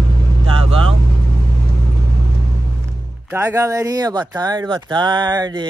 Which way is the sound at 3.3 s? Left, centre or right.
Centre.